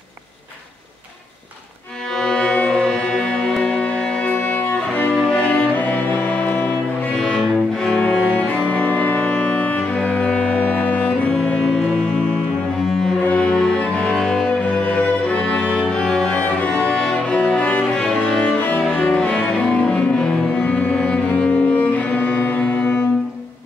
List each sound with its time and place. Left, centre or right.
2.1 s music: centre; by 5.1 s left
5.1 s music: centre
5.4 s music: left
5.8 s music: left
7.2 s cello: centre
8.5 s music: left
11.4 s music: centre
13.2 s music: left
14.9 s music: left
17.5 s music: left
19.1 s cello: centre
20.6 s music: left
20.9 s cello: centre; by 23.0 s left